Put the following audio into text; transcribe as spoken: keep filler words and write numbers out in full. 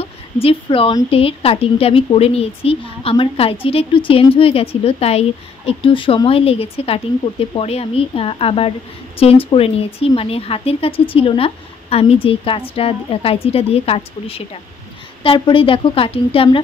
যে ফ্রন্টের কাটিংটা আমি করে নিয়েছি। আমার কাঁচিটা একটু চেঞ্জ হয়ে গেছিলো, তাই একটু সময় লেগেছে কাটিং করতে। পরে আমি আবার চেঞ্জ করে নিয়েছি, মানে হাতের কাছে ছিল না আমি যেই কাজটা কাঁচিটা দিয়ে কাজ করি সেটা। তারপরে দেখো কাটিংটা আমরা।